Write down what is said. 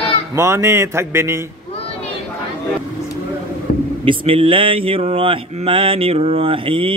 মনে থাকবে নি? বিসমিল্লাহির রহমানির রহিম।